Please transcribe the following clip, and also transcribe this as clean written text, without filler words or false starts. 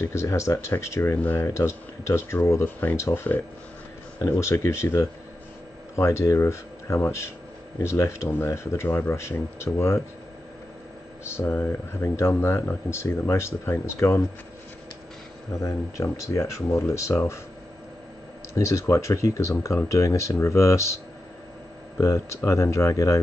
Because it has that texture in there, it does draw the paint off it, and it also gives you the idea of how much is left on there for the drybrushing to work. So having done that, and I can see that most of the paint is gone, I then jump to the actual model itself. This is quite tricky because I'm kind of doing this in reverse, but I then drag it over.